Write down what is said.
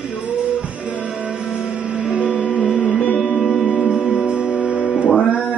Why?